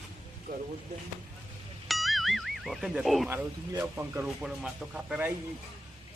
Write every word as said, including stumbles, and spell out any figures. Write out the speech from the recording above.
કરવું જ નહીં. ઓકે, જતો મારો શું લે ફોન કરવો પડે, મારે તો ખાતર આવી ગઈ.